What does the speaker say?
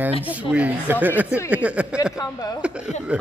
And sweet. Salty and sweet. Good combo.